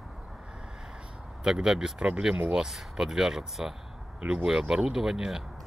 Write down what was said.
Тогда без проблем у вас подвяжется любое оборудование.